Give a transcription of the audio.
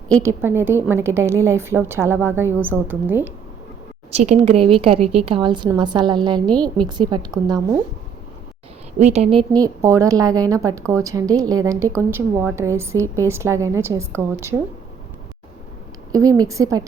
ఈ టిప్ అనేది మనకి డైలీ లైఫ్లో చాలా బాగా యూజ్ అవుతుంది. చికెన్ గ్రేవీ కర్రీకి కావాల్సిన మసాలాలన్నీ మిక్సీ పట్టుకుందాము. వీటన్నిటిని పౌడర్ లాగైనా పట్టుకోవచ్చండి, లేదంటే కొంచెం వాటర్ వేసి పేస్ట్ లాగైనా చేసుకోవచ్చు. ఇవి మిక్సీ పట్టి.